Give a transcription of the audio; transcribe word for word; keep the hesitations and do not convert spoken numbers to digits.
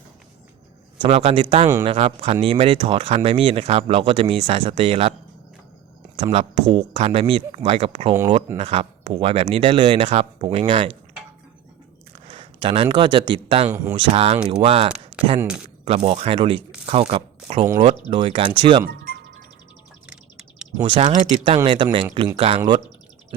สำหรับการติดตั้งนะครับคันนี้ไม่ได้ถอดคันใบมีดนะครับ เราก็จะมีสายสเตรัด สำหรับผูกคันใบมีดไว้กับโครงรถนะครับ ผูกไว้แบบนี้ได้เลยนะครับ ผูกง่ายๆ จากนั้นก็จะติดตั้งหูช้างหรือว่าแท่นกระบอกไฮดรอลิกเข้ากับโครงรถโดยการเชื่อม หูช้างให้ติดตั้งในตำแหน่งกึ่งกลางรถ